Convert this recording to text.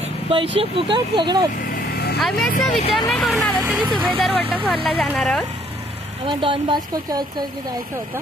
पैसे फुकट सगळंच. आम्ही असा विचार नाही करून आलो की सुभेदार वॉटरफॉलला जाणार आहोत. आम्हाला don Bosco church जायचं होतं.